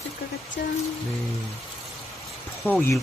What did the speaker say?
것 같죠? 네. 폭.